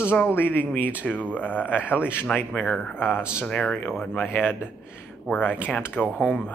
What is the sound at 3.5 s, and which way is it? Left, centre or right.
Speech, centre.